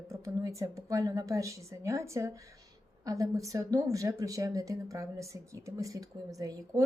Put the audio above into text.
Пропонується буквально на перші заняття, але ми все одно вже привчаємо дитину правильно сидіти. Ми слідкуємо за її.